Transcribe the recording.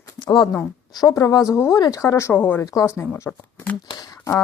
Ладно, що про вас говорять? Хорошо говорять, класний мужик.